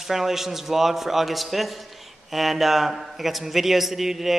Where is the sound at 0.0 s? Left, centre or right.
Centre.